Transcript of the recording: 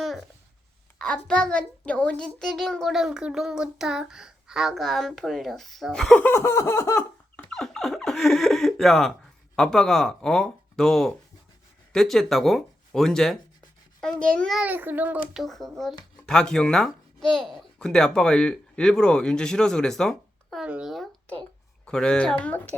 아빠가 어디 때린 거랑 그런 거 다 화가 안 풀렸어. 야, 아빠가 어? 너 떼찌했다고? 언제? 아니, 옛날에 그런 것도 그거. 다 기억나? 네. 근데 아빠가 일부러 윤주 싫어서 그랬어? 아니요. 네. 그래. 잘못했.